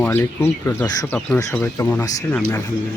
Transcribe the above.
আলাইকুম প্রিয় দর্শক, আপনারা সবাই কেমন আছেন? আমি আলহামদুলিল্লাহ।